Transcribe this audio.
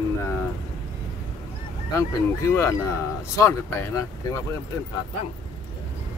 ຕັ້ງເປັນຄືວ່າຊ້ອນກັນໄປນະ ຈຶ່ງວ່າເພິ່ນເອີ້ນຜາຕັ້ງ.